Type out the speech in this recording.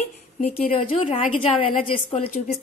మీకు ఈరోజు రాగి జావ ఎలా చేసుకోవాలో చూపిస్తాను.